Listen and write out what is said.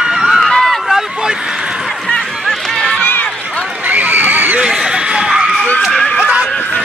Point.